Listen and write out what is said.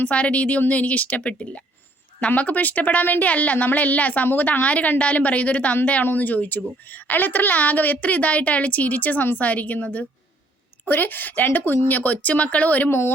സംസാര രീതിയൊന്നും എനിക്ക് ഇഷ്ടപ്പെട്ടില്ല. നമുക്കിപ്പോൾ ഇഷ്ടപ്പെടാൻ വേണ്ടിയല്ല, നമ്മളെല്ലാ സമൂഹത്തെ ആര് കണ്ടാലും പറയും ഇതൊരു തന്തയാണോ എന്ന് ചോദിച്ചു പോകും. അയാൾ എത്ര ലാഘവം, എത്ര ഇതായിട്ട് അയാൾ ചിരിച്ച് സംസാരിക്കുന്നത്. ഒരു രണ്ട് കൊച്ചുമക്കളും ഒരു.